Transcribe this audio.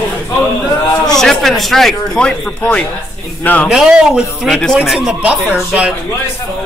Oh no! Ship and strike, point for point. No. No, with 3 points in the buffer, but.